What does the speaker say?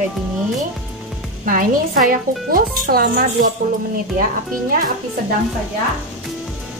Kayak gini. Nah, ini saya kukus selama 20 menit ya. Apinya api sedang saja.